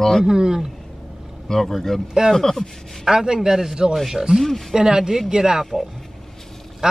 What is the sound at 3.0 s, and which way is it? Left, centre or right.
Speech, centre.